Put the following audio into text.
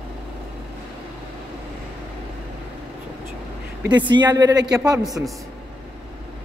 Bir de sinyal vererek yapar mısınız?